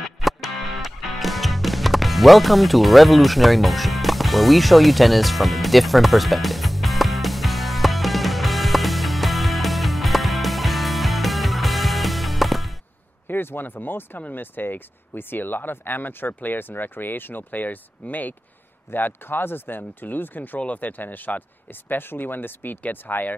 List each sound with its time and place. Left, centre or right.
0.2 s music: centre
13.3 s speech: left